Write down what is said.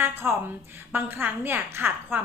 คอม บางครั้งเนี่ยขาดความ